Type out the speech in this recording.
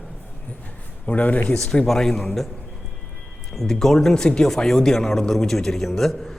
ഇവിടെ അവരുടെ ഹിസ്റ്ററി പറയുന്നുണ്ട്. The golden city of അയോധ്യയാണ് അവിടെ നിർമ്മിച്ചു വെച്ചിരിക്കുന്നത്.